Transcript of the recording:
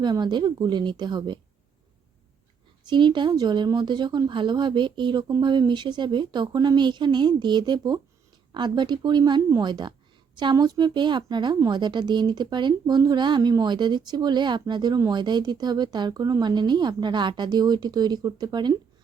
আমাদের গুলে নিতে হবে। চিনিটা জলের মধ্যে যখন ভালোভাবে এই রকমভাবে মিশে যাবে তখন আমি এখানে দিয়ে দেব আধ বাটি পরিমাণ ময়দা। চামচ মেপে আপনারা ময়দাটা দিয়ে নিতে পারেন। বন্ধুরা, আমি ময়দা দিচ্ছি বলে আপনাদেরও ময়দাই দিতে হবে তার কোনো মানে নেই, আপনারা আটা দিয়েও এটি তৈরি করতে পারেন।